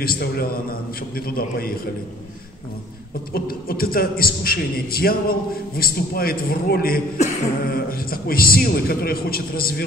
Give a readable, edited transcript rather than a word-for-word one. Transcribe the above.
Переставляла она, чтобы не туда поехали. Вот это искушение. Дьявол выступает в роли такой силы, которая хочет развернуть.